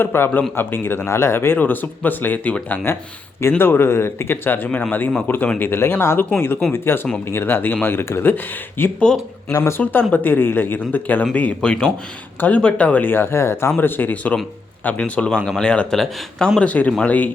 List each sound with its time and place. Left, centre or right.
0.0 s speech: left
1.5 s speech: left
2.9 s speech: left
9.5 s speech: left
9.7 s speech: left
13.7 s speech: left; by 16.0 s centre
16.6 s speech: left